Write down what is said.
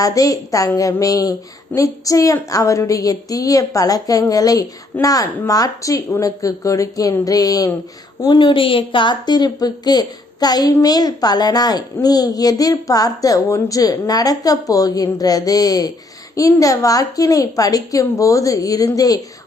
அதே தங்கமே, நிச்சயம் அவருடைய தீய பழக்கங்களை நான் மாற்றி உனக்கு கொடுக்கின்றேன். உன்னுடைய காத்திருப்புக்கு கைமேல் பலனாய் நீ எதிர்பார்த்த ஒன்று நடக்கப் போகின்றது. இந்த வாக்கினை படிக்கும்போது இருந்தே.